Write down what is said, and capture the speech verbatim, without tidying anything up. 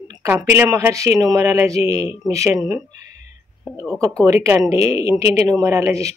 కపిల మహర్షి numerology machine ఒక కోరిక అండి, ఇంటింటి న్యూమరాలజిస్ట్.